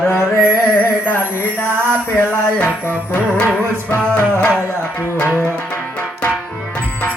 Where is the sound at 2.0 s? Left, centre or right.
Left.